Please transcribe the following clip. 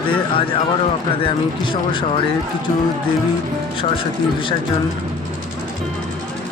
আজ আবারও আপনাদের আমি কৃষ্ণনগর শহরের কিছু দেবী সরস্বতী বিসর্জন।